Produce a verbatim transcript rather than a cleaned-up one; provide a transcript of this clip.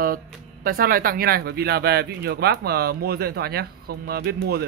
Tại sao lại tặng như này? Bởi vì là về ví dụ nhiều các bác mà mua dây điện thoại nhé, không biết mua rồi.